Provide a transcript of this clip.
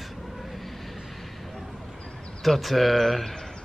Dat.